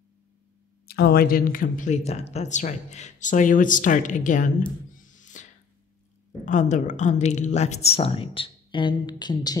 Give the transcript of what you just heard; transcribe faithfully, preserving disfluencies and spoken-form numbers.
Oh, I didn't complete that. That's right. So you would start again on the on the left side and continue.